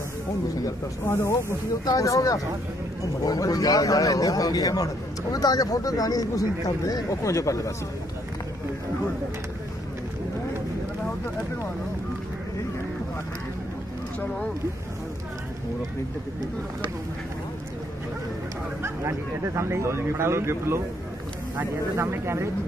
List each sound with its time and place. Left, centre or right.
1.0 s speech: left
1.9 s a man's voice: left
18.8 s speech: right
21.9 s speech: right